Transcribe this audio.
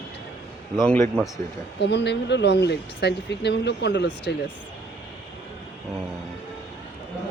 Long leg মাছ এটা। Common name হলো long leg, scientific name হলো কন্ডোলোস্টাইলাস। ও।